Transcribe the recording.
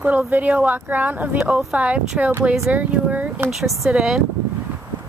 Little video walk around of the 05 Trailblazer you were interested in.